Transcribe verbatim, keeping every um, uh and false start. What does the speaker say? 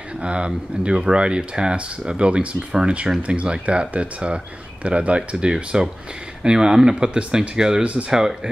um, and do a variety of tasks, uh, building some furniture and things like that that, uh, that I'd like to do. So anyway, I'm gonna put this thing together. This is how it,